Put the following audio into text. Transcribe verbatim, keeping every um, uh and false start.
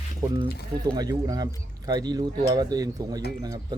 คนผู้สูงอายุนะครับ ใครที่รู้ตัวว่าตัวเองสูงอายุนะครับ